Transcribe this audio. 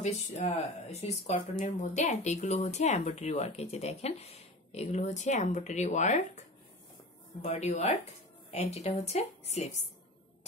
Swiss কটনের মধ্যে। And এগুলো হচ্ছে এমব্রয়ডারি ওয়ার্ক। এই যে দেখেন, এগুলো হচ্ছে embroidery work, body work, and এটা হচ্ছে স্লিভস।